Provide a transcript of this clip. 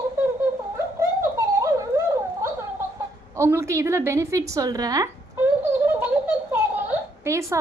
உங்களுக்கு இதில் பெனிஃபிட் சொல்கிறேன். பேச.